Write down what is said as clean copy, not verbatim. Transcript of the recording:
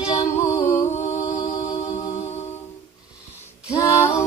Kau.